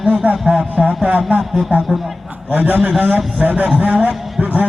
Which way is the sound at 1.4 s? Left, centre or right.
Centre.